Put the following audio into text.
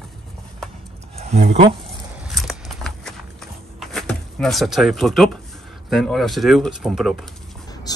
There we go. And that's that tyre plugged up. Then all you have to do is pump it up.